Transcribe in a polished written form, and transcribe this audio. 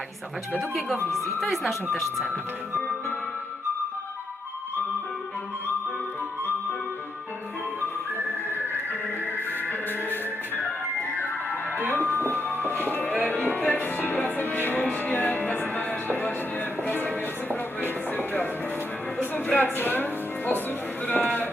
Realizować według jego wizji, to jest naszym też celem. I te trzy pracownie łącznie nazywają się właśnie Pracownią Cyfrowej Wizją Wiatru. To są prace osób, które